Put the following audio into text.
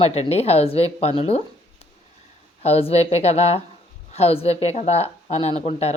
అండి house wife పనులు. House వైఫే కదా, హౌస్ వైఫే కదా అని అనుకుంటారు.